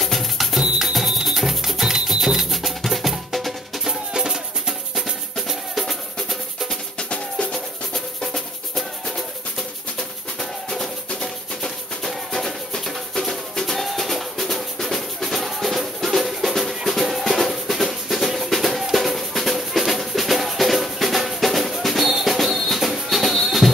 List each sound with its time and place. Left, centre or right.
0.0 s music: centre
3.8 s music: right
9.9 s music: centre
13.7 s music: centre